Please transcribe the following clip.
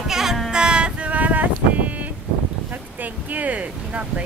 かった、素晴らしい。6.9、昨日と。